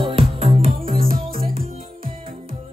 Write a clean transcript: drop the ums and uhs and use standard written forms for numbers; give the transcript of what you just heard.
Mong người sau sẽ thương em hơn.